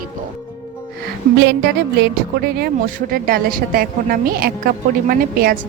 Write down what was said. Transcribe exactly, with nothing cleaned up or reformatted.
নিব। ব্লেন্ডারে ব্লেন্ড করে নেওয়া মসুরের ডালের সাথে এখন আমি এক কাপ পরিমাণে পেঁয়াজ।